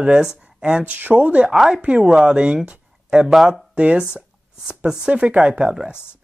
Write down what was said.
Address and show the IP routing about this specific IP address.